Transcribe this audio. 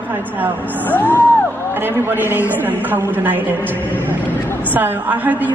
Hotels, and everybody needs them coordinated. So I hope that you